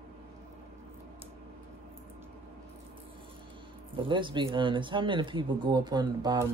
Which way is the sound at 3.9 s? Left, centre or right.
Centre.